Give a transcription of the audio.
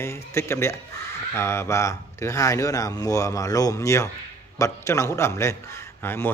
Tiết kiệm điện. Và thứ hai nữa là mùa mà lồm nhiều, bật chức năng hút ẩm lên. Đấy, mùa.